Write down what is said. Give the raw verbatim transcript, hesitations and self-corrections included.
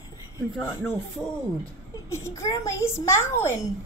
We got no food. Grandma, he's mowing.